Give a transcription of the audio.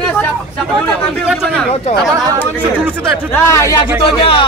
Siapa dulu yang ngambil gimana? Apa? Dulu sudah. Nah, ya gitu aja.